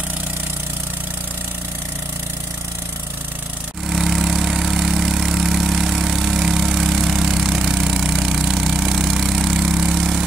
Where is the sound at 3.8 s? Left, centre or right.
Centre.